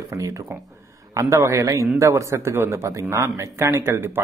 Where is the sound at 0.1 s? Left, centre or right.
Right.